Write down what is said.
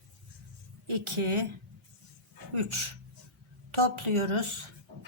2, 3 topluyoruz.